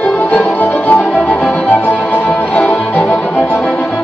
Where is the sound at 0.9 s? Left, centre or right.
Left.